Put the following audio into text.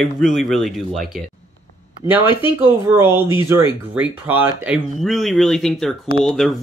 I really, really do like it. Now, I think overall these are a great product. I really, really think they're cool. They're